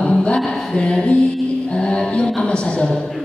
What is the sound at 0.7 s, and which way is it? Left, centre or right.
A woman's voice, left.